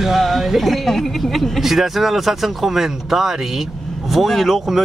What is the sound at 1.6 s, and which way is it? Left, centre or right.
Speech, centre.